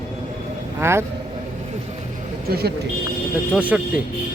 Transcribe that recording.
আর? 64। এটা 64।